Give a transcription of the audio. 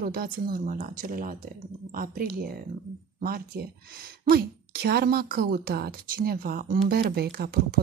Dați în urmă la celelalte, aprilie, martie. Măi, chiar m-a căutat cineva, un berbec, apropo.